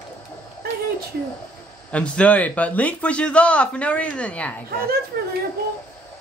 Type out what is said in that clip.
I hate you. I'm sorry, but Link pushes off for no reason. Yeah, I guess. Oh, that's relatable.